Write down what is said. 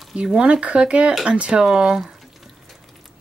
You want to cook it until